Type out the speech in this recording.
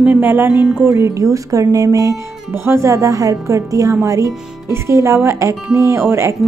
में मेलानिन को रिड्यूस करने में बहुत ज़्यादा हेल्प करती है हमारी। इसके अलावा एक्ने और एक्ने।